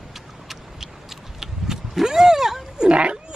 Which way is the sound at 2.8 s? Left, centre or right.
Right.